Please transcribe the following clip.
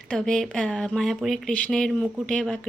তবে মায়াপুরে কৃষ্ণের মুকুটে বা